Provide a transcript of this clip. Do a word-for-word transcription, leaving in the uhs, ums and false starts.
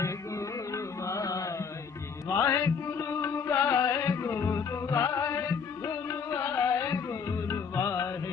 Waheguru Waheguru Waheguru Waheguru.